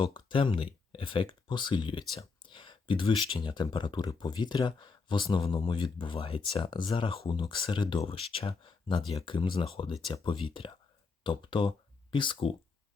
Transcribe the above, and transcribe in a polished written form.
Темний, ефект посилюється. Підвищення температури повітря в основному відбувається за рахунок середовища, над яким знаходиться повітря, тобто піску.